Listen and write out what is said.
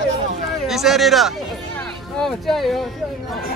以色列的。哦，加油加油！